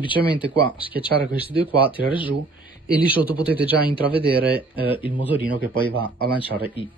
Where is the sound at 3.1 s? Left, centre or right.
Centre.